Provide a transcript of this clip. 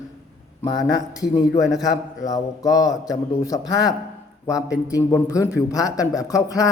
มาณที่นี้ด้วยนะครับ เราก็จะมาดูสภาพความเป็นจริงบนพื้นผิวพระกันแบบคร่าวๆ